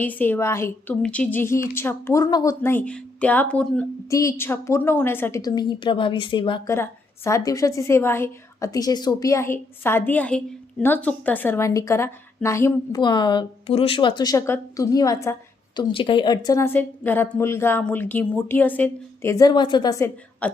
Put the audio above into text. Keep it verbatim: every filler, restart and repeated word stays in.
सेवा आहे. तुमची जीही इच्छा पूर्ण होत नाही त्या पूर्ण ती इच्छा पूर्ण होण्यासाठी तुम्ही ही प्रभावी सेवा करा. सात दिवसाची सेवा आहे, अतिशय सोपी आहे, साधी आहे, न चुकता सर्वांनी करा. नाही पुरुष वाचू शकत, तुम्ही वाचा. तुमची काही अडचण असेल, घरात मुलगा मुलगी मोठी असेल, ते जर वाचत असेल.